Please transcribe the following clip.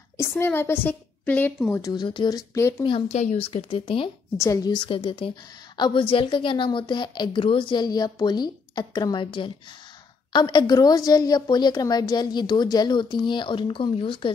इसमें हमारे पास एक प्लेट मौजूद होती है और उस प्लेट में हम क्या यूज़ कर देते हैं, जेल यूज़ कर देते हैं। अब वो जेल का क्या नाम होता है, एग्रोज जेल या पॉलीएक्रामाइड जेल। अब एग्रोज जेल या पॉलीएक्रामाइड जेल, ये दो जेल होती हैं और इनको हम यूज़ कर।